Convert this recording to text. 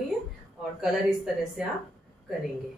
और कलर इस तरह से आप करेंगे।